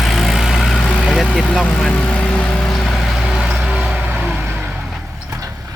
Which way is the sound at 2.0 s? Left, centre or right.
Left.